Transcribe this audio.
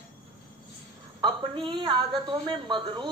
अपनी ही आदतों में मगरूर।